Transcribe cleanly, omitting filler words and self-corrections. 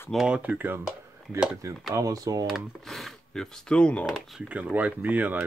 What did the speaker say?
Not, you can get it in Amazon. If still not, you can write me and I